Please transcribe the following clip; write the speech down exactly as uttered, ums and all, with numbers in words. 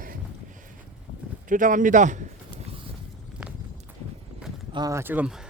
주장합니다. 아, 지금.